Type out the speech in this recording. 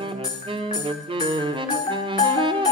(no speech)